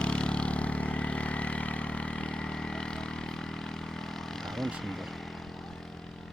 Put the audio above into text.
দারুণ সুন্দর।